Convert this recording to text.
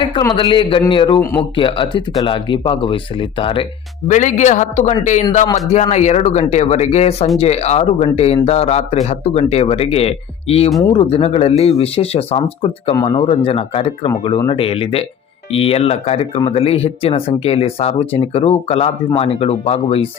ಕಾರ್ಯಕ್ರಮದಲ್ಲಿ ಗಣ್ಯರು ಮುಖ್ಯ ಅತಿಥಿಗಳಾಗಿ ಭಾಗವಹಿಸಲಿದ್ದಾರೆ. ಬೆಳಿಗ್ಗೆ 10 ಗಂಟೆಯಿಂದ ಮಧ್ಯಾಹ್ನ 2 ಗಂಟೆಯವರೆಗೆ, ಸಂಜೆ 6 ಗಂಟೆಯಿಂದ ರಾತ್ರಿ 10 ಗಂಟೆಯವರೆಗೆ ಈ 3 ದಿನಗಳಲ್ಲಿ ವಿಶೇಷ ಸಾಂಸ್ಕೃತಿಕ ಮನೋರಂಜನಾ ಕಾರ್ಯಕ್ರಮಗಳು ನಡೆಯಲಿದೆ. ಈ ಎಲ್ಲ ಕಾರ್ಯಕ್ರಮದಲ್ಲಿ ಹೆಚ್ಚಿನ ಸಂಖ್ಯೆಯಲ್ಲಿ ಸಾರ್ವಜನಿಕರು, ಕಲಾಭಿಮಾನಿಗಳು ಭಾಗವಹಿಸಿ.